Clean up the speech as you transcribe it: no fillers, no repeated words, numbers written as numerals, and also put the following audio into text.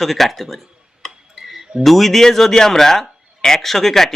কাটতে পারি। 2 দিয়ে যদি আমরা 100কে কাটি।